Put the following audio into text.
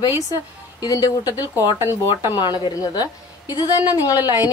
Base ഇതിന്റെ കൂട്ടത്തിൽ cotton ബോട്ടമാണ് വരുന്നത്. ഇത് തന്നെ നിങ്ങൾ ലൈനിങ്.